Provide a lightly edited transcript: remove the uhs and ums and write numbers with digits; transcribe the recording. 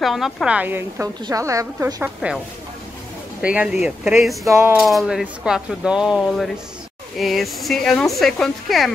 Na praia, então tu já leva o teu chapéu. Tem ali, ó, 3 dólares, 4 dólares. Esse, eu não sei quanto que é.